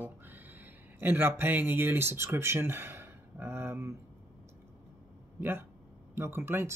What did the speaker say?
Ended up paying a yearly subscription. Yeah, no complaints.